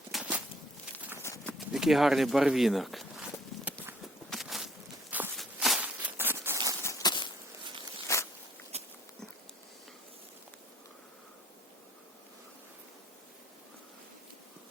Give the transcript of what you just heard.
Який гарний барвінок.